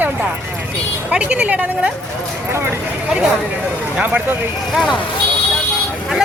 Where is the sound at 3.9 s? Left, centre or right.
Centre.